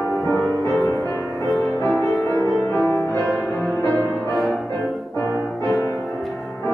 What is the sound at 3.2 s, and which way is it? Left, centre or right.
Music, centre.